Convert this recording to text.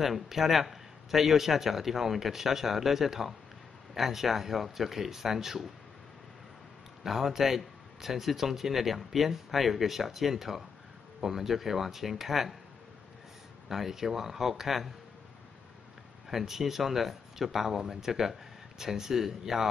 很漂亮？在右下角的地方，我们一个小小的垃圾桶，按下以后就可以删除。然后在程式中间的两边，它有一个小箭头，我们就可以往前看，然后也可以往后看，很轻松的就把我们这个程式要。